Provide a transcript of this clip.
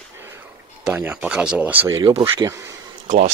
Таня показывала свои ребрушки. Класс.